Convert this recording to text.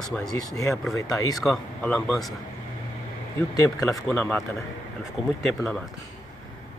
Mais isso, reaproveitar isso com a lambança. E o tempo que ela ficou na mata, né? Ela ficou muito tempo na mata.